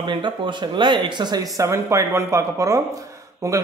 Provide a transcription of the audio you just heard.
அப்படின்ற போர்ஷனில் எக்ஸசைஸ் 7.1 பார்க்க போகிறோம். உங்கள்